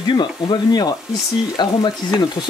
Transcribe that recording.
Légumes, on va venir ici aromatiser notre sauce.